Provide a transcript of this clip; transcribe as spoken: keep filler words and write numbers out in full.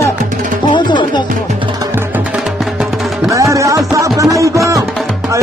बहुत जबरदस्त। मैं रियाज साहब कन्हई को।